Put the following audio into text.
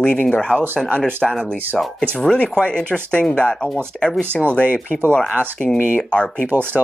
Leaving their house, and understandably so. It's really quite interesting that almost every single day people are asking me, are people still